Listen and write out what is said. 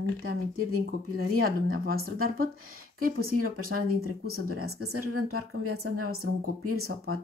Anumite amintiri din copilăria dumneavoastră, dar văd că e posibil o persoană din trecut să dorească să reîntoarcă în viața dumneavoastră, un copil sau poate